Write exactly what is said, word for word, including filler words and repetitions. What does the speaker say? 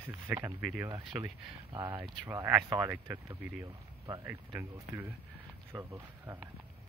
This is the second video actually. I try. I thought I took the video, but it didn't go through. So uh,